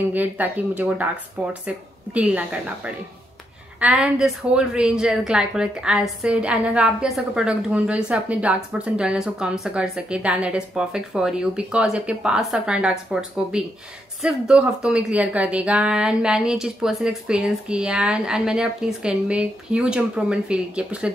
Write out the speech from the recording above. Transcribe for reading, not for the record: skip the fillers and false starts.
It ताकि मुझे वो डार्क स्पॉट से डील ना करना पड़े। And this whole range is glycolic acid. And अगर आप भी ऐसा कोई प्रोडक्ट ढूंढ रहे हो जिससे अपने dark spots and dullness को कम से कर सके, then it is perfect for you, because आपके पास अपने डार्क स्पॉट्स को भी सिर्फ 2 हफ्तों में क्लियर कर देगा। एंड मैंने ये चीज़ पर्सनल एक्सपीरियंस की है एंड मैंने अपनी स्किन में huge improvement feel किया पिछले।